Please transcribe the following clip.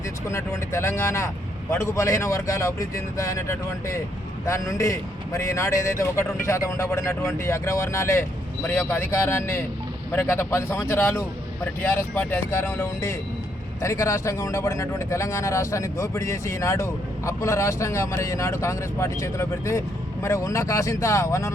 తెచ్చుకున్నటువంటి తెలంగాణ బడుగు బలహీన వర్గాలు అభివృద్ధి చెందుతాయనేటటువంటి దాని నుండి మరి ఈనాడు ఏదైతే 1-2% ఉండబడినటువంటి అగ్రవర్ణాలే మరి యొక్క అధికారాన్ని మరి గత 10 సంవత్సరాలు మరి టీఆర్ఎస్ పార్టీ అధికారంలో ఉండి ధనిక రాష్ట్రంగా ఉండబడినటువంటి తెలంగాణ రాష్ట్రాన్ని దోపిడీ చేసి ఈనాడు అప్పుల రాష్ట్రంగా మరి ఈనాడు కాంగ్రెస్ పార్టీ చేతిలో పెడితే మరి ఉన్న కాసింత వనరులు.